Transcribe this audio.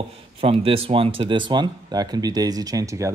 From this one to this one, that can be daisy chained together.